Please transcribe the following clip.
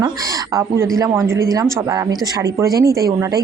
পুজো দিলাম, অঞ্জলি দিলাম সব। আর আমি তো শাড়ি পরে যাইনি, তাই ওড়নাটাই।